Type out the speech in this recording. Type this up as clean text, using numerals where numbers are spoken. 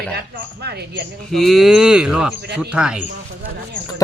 พี่รอบสุดท้าย